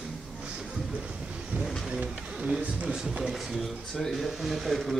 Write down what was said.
Поясню ситуацію. Це я пам'ятаю, коли.